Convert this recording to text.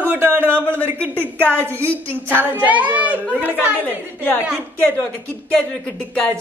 കൂട്ടമാണ് നമ്മളൊരു കിട്ടിക്കാച്ചി eating challenge നിങ്ങൾ കണ്ടില്ലേ? യാ, കിറ്റ്കാറ്റ്. ഓക്കെ, കിറ്റ്കാറ്റ് ഒരു കിട്ടിക്കാച്ചി.